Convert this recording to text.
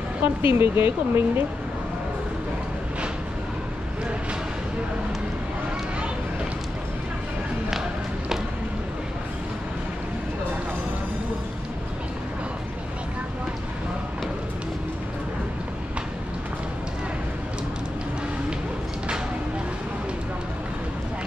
Con tìm về ghế của mình đi.